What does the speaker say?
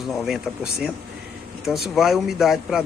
90%. Então isso vai umidade para